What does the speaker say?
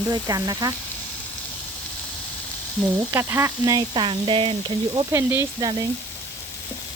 ด้วยกันนะคะ หมูกระทะในต่างแดน Can you open this, darling?